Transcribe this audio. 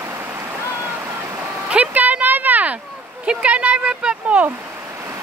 Keep going over. Keep going over a bit more.